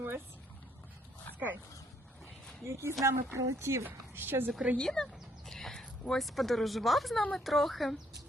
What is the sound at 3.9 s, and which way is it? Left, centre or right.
Speech, right.